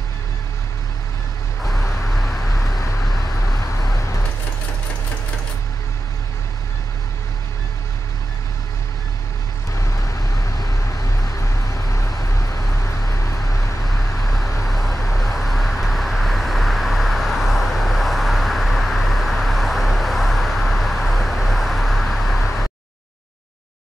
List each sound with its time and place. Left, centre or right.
11.9 s vehicle: left
14.3 s vehicle: centre